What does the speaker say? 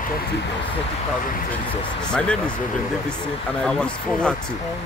40,000 Jesus. My name is Reverend Davidson, and I look forward to.